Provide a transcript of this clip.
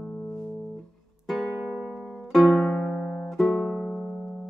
(no speech)